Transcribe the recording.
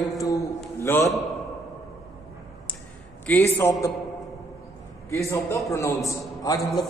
To learn case of the pronouns. आज हम लोग।